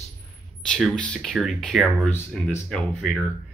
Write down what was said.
Two security cameras in this elevator.